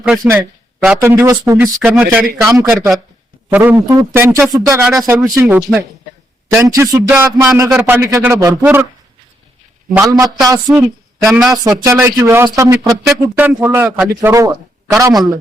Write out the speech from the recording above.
प्रश्न आहे. रात्रंदिवस पोलीस कर्मचारी काम करतात, परंतु त्यांच्या सुद्धा गाड्या सर्व्हिसिंग होत नाही. त्यांची सुद्धा आज महानगरपालिकेकडे भरपूर मालमत्ता असून त्यांना शौचालयाची व्यवस्था मी प्रत्येक उड्डाण खाली करा म्हणलं.